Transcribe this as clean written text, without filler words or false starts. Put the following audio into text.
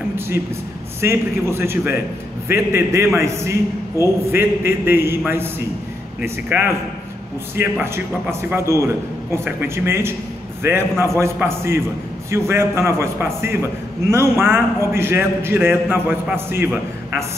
É muito simples. Sempre que você tiver VTD mais si ou VTDI mais si. Nesse caso, o si é partícula passivadora. Consequentemente, verbo na voz passiva. Se o verbo está na voz passiva, não há objeto direto na voz passiva. A